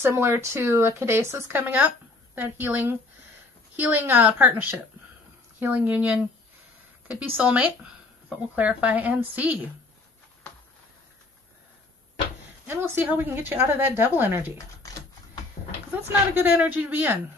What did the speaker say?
Similar to a Caduceus coming up, that healing partnership, healing union, could be soulmate, but we'll clarify and see. And we'll see how we can get you out of that devil energy, because that's not a good energy to be in.